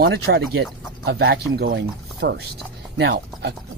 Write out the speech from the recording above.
Want to try to get a vacuum going first. Now,